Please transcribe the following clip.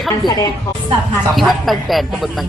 ค่ำเดือน แสดงของสะพาน ที่วัดบางแตนตำบลบาง